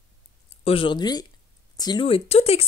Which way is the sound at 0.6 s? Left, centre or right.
Left.